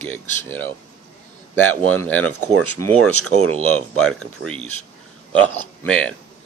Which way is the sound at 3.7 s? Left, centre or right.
Centre.